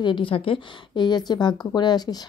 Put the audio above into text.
Ready থাকে। এই যাচ্ছে ভাগ্য করে আজকে।